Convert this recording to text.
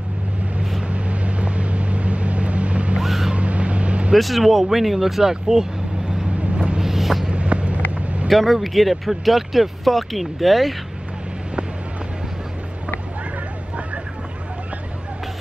This is what winning looks like, fool. Come here, we get a productive fucking day.